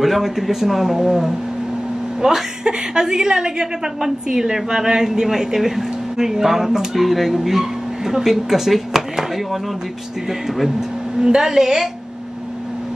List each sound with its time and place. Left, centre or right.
0.0 s a woman's voice: centre
11.1 s speech: centre